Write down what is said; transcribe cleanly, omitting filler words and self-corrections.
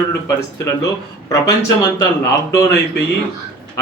పరిస్థితులలో ప్రపంచమంతా లాక్డౌన్ అయిపోయి.